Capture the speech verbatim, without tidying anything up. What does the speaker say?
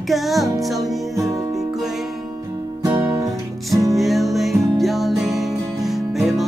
ကမ်းချောက်ရပြီကွယ်ချစ်ရဲ့လေးပြလေးဘယ်မှာ။